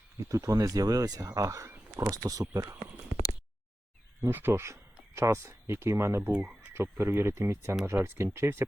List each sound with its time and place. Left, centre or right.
0.2 s speech: right
4.2 s speech: right
6.3 s speech: centre
7.0 s speech: right